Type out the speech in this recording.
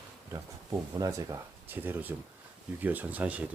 이런 국보 문화재가 제대로 좀 6.25 전산시에도.